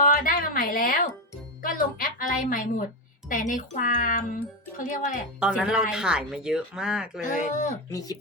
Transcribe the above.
ได้มาใหม่แล้ว ก็ลงแอปอะไรใหม่หมด แต่ในความเขาเรียกว่าอะไร ตอนนั้นเรา เสียดย ถ่ายมาเยอะมากเลย เออ มีคลิป